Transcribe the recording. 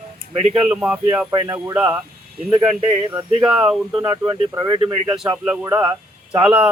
Medical mafia పైన కూడా, ఎందుకంటే రద్దీగా ఉంటున్నటువంటి ప్రైవేటు మెడికల్ షాప్లో కూడా చాలా.